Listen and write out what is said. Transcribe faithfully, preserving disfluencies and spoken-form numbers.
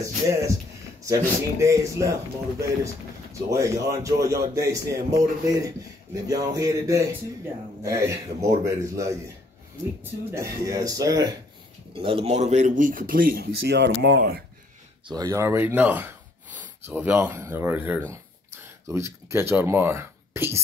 Yes. seventeen days left, motivators. So, hey, y'all enjoy y'all day staying motivated. And if y'all don't here today, Two down. hey, the motivators love you. Week two down. Yes, sir. Another motivated week complete. We see y'all tomorrow. So y'all already know. So if y'all already heard them. So we catch y'all tomorrow. Peace.